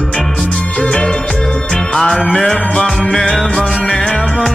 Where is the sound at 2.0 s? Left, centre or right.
Centre.